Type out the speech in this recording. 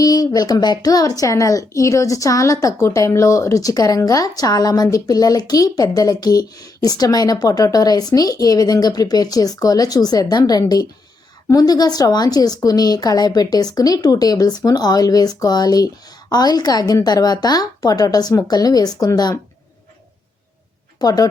Welcome back to our channel. ఈరోజు చాలా తక్కువ టైంలో రుచికరంగా చాలామంది పిల్లలకి పెద్దలకి ఇష్టమైన పొటాటో రైస్ని ఏ విధంగా ప్రిపేర్ చేసుకోవాలో చూసేద్దాం రండి. ముందుగా స్టవ్ ఆన్ చేసుకుని కళాయి పెట్టేసుకుని 2 table spoon oil వేసుకోవాలి. ఆయిల్ కాగిన తర్వాత పొటాటోస్ ముక్కల్ని వేసుకుందాం. పొటాటో.